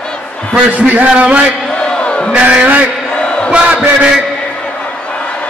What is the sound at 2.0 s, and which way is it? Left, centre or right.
Crowd, left.